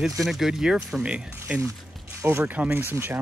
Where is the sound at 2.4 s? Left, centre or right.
Right.